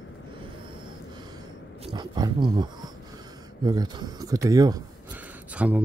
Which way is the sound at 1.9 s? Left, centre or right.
Centre.